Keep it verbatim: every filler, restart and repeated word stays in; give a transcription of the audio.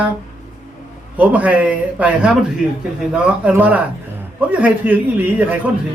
ผมให้ไปห้ามันถือจังซี่เนาะอันว่าล่ะ ผมอยากให้ถืออีหลีอยากให้คนถือ